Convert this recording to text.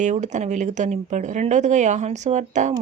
దేవుడు తన వెలుగుతో నింపాడు. రెండవదిగా యోహాను సువార్త.